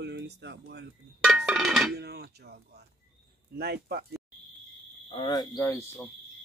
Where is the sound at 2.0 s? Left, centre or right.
Right.